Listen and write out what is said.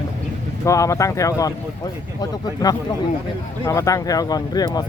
ก็เอามาตั้งแถวก่อน เนาะ เอามาตั้งแถวก่อนเรียกมอ